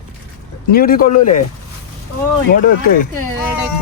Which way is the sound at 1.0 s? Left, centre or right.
Left.